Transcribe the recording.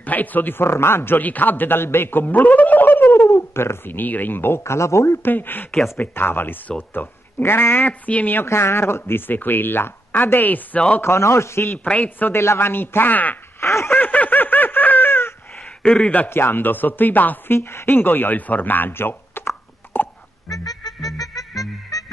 Pezzo di formaggio gli cadde dal becco per finire in bocca alla volpe che aspettava lì sotto. Grazie, mio caro, disse quella. Adesso conosci il prezzo della vanità. E ridacchiando sotto i baffi, ingoiò il formaggio.